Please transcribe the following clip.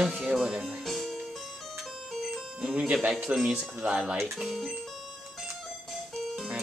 Okay, whatever. I'm gonna get back to the music that I like.